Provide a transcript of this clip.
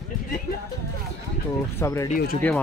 तो सब रेडी हो चुके हैं।